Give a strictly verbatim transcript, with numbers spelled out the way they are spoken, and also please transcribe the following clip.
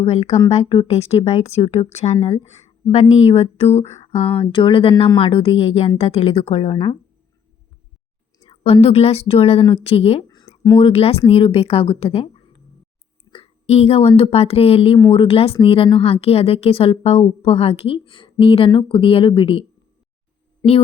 Welcome back to Tasty Bites YouTube channel. ಬನ್ನಿ, ಇವತ್ತು ಜೋಳದನ್ನ ಮಾಡೋದು ಹೇಗೆ ಅಂತ ತಿಳಿದುಕೊಳ್ಳೋಣ. ಒಂದು ಗ್ಲಾಸ್ ಜೋಳದ ನುಚ್ಚಿಗೆ ಮೂರು ಗ್ಲಾಸ್ ನೀರು ಬೇಕಾಗುತ್ತದೆ. ಈಗ ಒಂದು ಪಾತ್ರೆಯಲ್ಲಿ ಮೂರು ಗ್ಲಾಸ್ ನೀರನ್ನು ಹಾಕಿ, ಅದಕ್ಕೆ ಸ್ವಲ್ಪ ಉಪ್ಪು ಹಾಕಿ ನೀರನ್ನು ಕುದಿಯಲು ಬಿಡಿ. ನೀವು.